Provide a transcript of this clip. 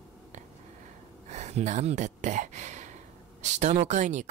なんでって、下の階に。